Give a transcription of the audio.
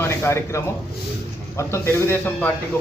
అనే కార్యక్రమం మొత్తం తెలుగుదేశం పార్టీకి.